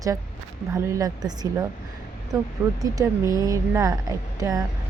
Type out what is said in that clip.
যাক, ভালোই লাগতেছিল। তো প্রতিটা মেয়ের না একটা।